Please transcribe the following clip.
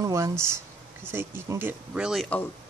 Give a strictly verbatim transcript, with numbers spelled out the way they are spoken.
Ones, 'cause they you can get really